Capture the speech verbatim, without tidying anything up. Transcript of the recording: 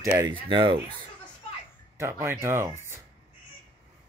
Daddy's nose. Not my nose.